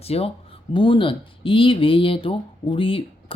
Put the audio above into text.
무는 이 외에도 우리.